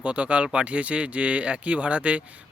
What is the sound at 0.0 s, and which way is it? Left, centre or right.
A man's voice, right.